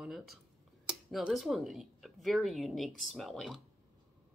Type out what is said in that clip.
On it. Now this one, very unique smelling.